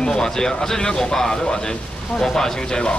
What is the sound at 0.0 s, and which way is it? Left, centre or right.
Speech, left.